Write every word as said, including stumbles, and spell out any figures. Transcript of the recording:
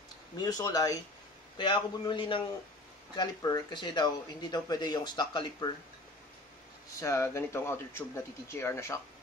Mio Soul I. Kaya ako bumili ng caliper kasi daw hindi daw pwede yung stock caliper sa ganitong outer tube na T T J R na shock.